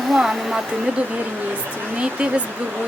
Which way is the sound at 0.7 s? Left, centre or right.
Right.